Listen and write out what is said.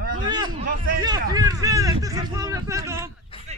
Ja pierdzielę, to się faule będą!